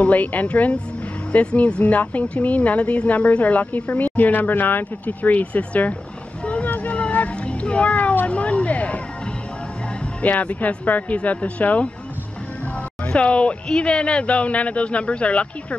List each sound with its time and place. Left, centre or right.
0.0 s a woman's voice: left
1.8 s a woman's voice: left
6.4 s boat: left
6.9 s cat: left
8.3 s vehicle: left
10.2 s a woman's voice: left
13.1 s a woman's voice: left